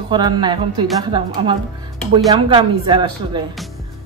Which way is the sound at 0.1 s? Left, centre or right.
Centre.